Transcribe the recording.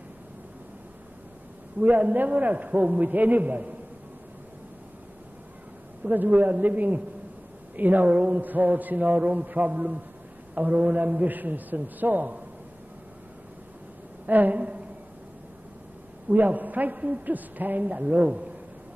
We are never at home with anybody because we are living in our own thoughts, in our own problems, our own ambitions and so on. And we are frightened to stand alone.